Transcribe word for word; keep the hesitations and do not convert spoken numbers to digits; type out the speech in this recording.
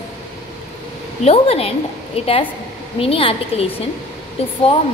Lower end, it has many articulation to form.